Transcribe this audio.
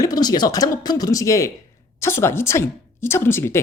연립부등식에서 가장 높은 부등식의 차수가 2차인 2차 부등식일 때.